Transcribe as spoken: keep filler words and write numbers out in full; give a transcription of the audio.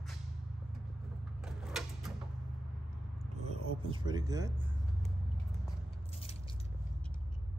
Door opens pretty good.